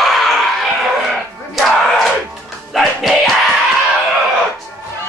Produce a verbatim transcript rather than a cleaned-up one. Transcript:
Let me out!